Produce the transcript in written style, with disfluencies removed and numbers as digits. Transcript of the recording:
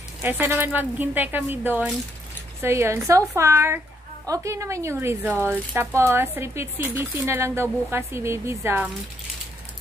Kaysa naman maghintay kami doon. So, yun. So far, okay naman yung result. Tapos, repeat CBC na lang daw bukas si Baby Zam.